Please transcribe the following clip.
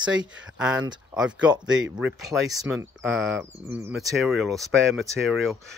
And I've got the replacement material or spare material.